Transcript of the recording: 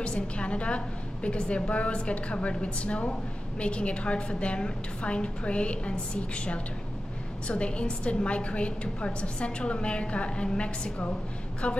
In Canada because their burrows get covered with snow, making it hard for them to find prey and seek shelter. So they instead migrate to parts of Central America and Mexico, covered.